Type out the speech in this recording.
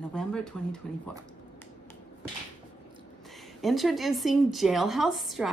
November 2024. Introducing Jailhouse Strut.